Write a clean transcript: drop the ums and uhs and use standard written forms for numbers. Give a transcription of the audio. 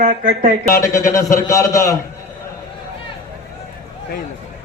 ಕಟ್ಟ. ಕರ್ನಾಟಕ ಘನ ಸರ್ಕಾರದ.